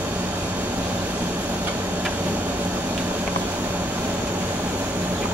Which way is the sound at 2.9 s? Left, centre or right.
Right.